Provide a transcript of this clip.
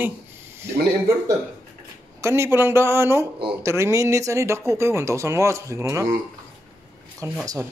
Di man ni inverter. Kani pa lang daan, no? Oh. 3 minutes ani dako kayo 1000 watts siguro na. Kana sad.